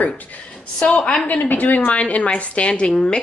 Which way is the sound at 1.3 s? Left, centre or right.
Left.